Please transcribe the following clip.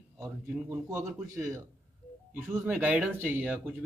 और जिन उनको अगर कुछ इश्यूज में गाइडेंस चाहिए या कुछ भी।